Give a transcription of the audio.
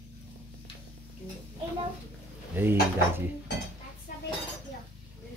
Ei, guys.